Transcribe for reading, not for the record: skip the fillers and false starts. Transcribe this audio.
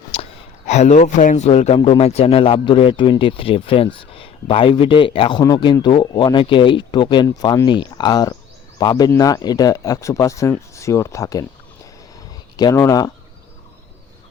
Hello friends, welcome to my channel Abdur 23। Friends, বাইবিটে এখনও কিন্তু অনেকেই টোকেন পাননি আর পাবেন না, এটা 100% শিওর থাকেন। কেননা